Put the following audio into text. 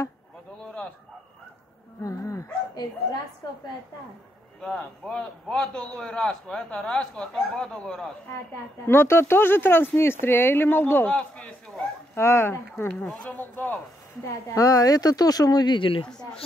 Бадалуй Раско. Ага. Раско это. Да, Бадалуй Раско. Это Раско, а то Бадалуй Раско. А, да. Но то тоже Транснистрия или Молдова? Молдавское село. А, ага. Тоже Молдова. Да. А, это то, что мы видели. Да.